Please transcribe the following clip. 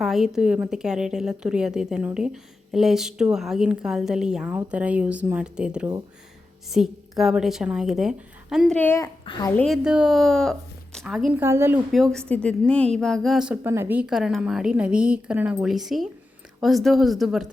ಕಾಯಿ ಮತ್ತು ಕ್ಯಾರೆಟ್ ಎಲ್ಲ ತುರಿಯೋದಿದೆ ನೋಡಿ. ಎಲ್ಲ ಎಷ್ಟು ಆಗಿನ ಕಾಲದಲ್ಲಿ ಯಾವ ಥರ ಯೂಸ್ ಮಾಡ್ತಿದ್ರು, ಸಿಕ್ಕಾಪಟ್ಟೆ ಚೆನ್ನಾಗಿದೆ. ಅಂದರೆ ಹಳೇದು ಆಗಿನ ಕಾಲದಲ್ಲಿ ಉಪಯೋಗಿಸ್ತಿದ್ದಿದ್ದನ್ನೇ ಇವಾಗ ಸ್ವಲ್ಪ ನವೀಕರಣ ಮಾಡಿ ನವೀಕರಣಗೊಳಿಸಿ ಹೊಸ್ದು ಹೊಸ್ದು ಬರ್ತಾ.